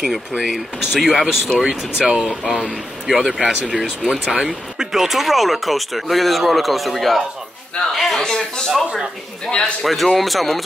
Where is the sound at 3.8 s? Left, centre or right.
Centre.